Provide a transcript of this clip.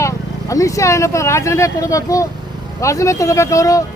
ಅಮಿತ್ ಶಾ ಏನಪ್ಪ ರಾಜೀನಾಮೆ ಕೊಡಬೇಕು, ರಾಜೀನಾಮೆ ತಗೋಬೇಕು ಅವರು.